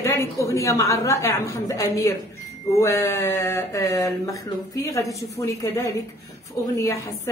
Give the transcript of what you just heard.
كذلك أغنية مع الرائع محمد أمير والمخلوفي. غادي تشوفوني كذلك في أغنية.